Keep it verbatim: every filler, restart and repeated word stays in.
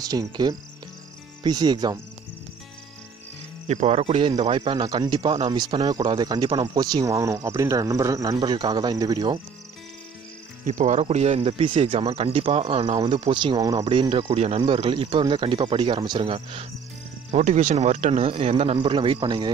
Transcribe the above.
போஸ்டிங்க்கு PC exam. இப்போ வரக்கூடிய இந்த வாய்ப்பை நான் கண்டிப்பாக நான் மிஸ் பண்ணவே கூடாது, கண்டிப்பாக நான் போஸ்டிங் வாங்கணும் அப்படின்ற நண்பர்கள் நண்பர்களுக்காக தான் இந்த வீடியோ. இப்போ வரக்கூடிய இந்த பிசி எக்ஸாமை கண்டிப்பாக நான் வந்து போஸ்டிங் வாங்கணும் அப்படின்ற கூடிய நண்பர்கள் இப்போ இருந்தே கண்டிப்பாக படிக்க ஆரம்பிச்சிருங்க. நோட்டிஃபிகேஷன் வரட்டுன்னு எந்த நண்பர்களும் வெயிட் பண்ணீங்க.